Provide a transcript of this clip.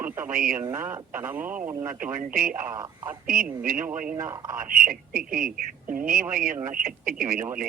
ఉన్న తనలో ఉన్నటువంటి ఆ అతి విలువైన ఆ శక్తికి, నీవై ఉన్న శక్తికి విలువ.